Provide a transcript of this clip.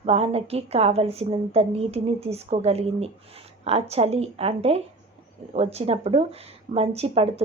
వానకి కావలసినంత నీటిని తీసుకోగలిగింది. ఆ చలి అంటే వచ్చినప్పుడు మంచి పడుతు.